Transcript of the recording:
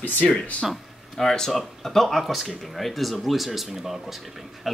Be serious. Huh. All right, so about aquascaping, right? This is a really serious thing about aquascaping. At